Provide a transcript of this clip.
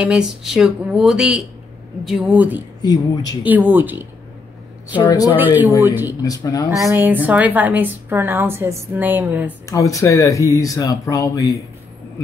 Name is Chukwudi Iwuji. Iwuji. Iwuji. Sorry, Iwuji. Mispronounced. I mean, sorry if I mispronounce his name. I would say that he's probably